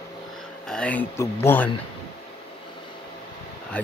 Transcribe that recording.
I ain't the one. I